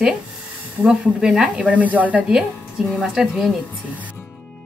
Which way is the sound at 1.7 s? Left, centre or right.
Right.